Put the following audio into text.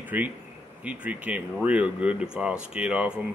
Heat treat came real good to file skate off them.